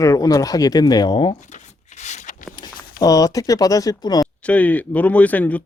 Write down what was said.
오늘 하게 됐네요. 택배 받으실 분은 저희 노루모이센.